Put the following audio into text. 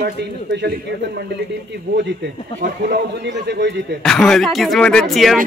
Team specially कीर्तन मंडली team की वो जीते और फुल हाउस उन्हीं में से कोई जीते। हमारी किस्मत अच्छी है।